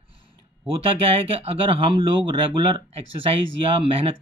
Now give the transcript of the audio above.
होता क्या है कि अगर हम लोग रेगुलर एक्सरसाइज या मेहनत।